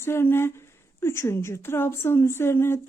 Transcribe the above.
Üzerine, üçüncü trabzan üzerine.